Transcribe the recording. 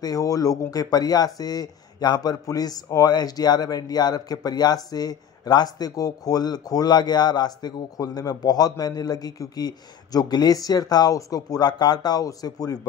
हो लोगों के प्रयास से, यहाँ पर पुलिस और एसडीआरएफ एनडीआरएफ के प्रयास से रास्ते को खोला गया। रास्ते को खोलने में बहुत मेहनत लगी क्योंकि जो ग्लेशियर था उसको पूरा काटा, उससे पूरी।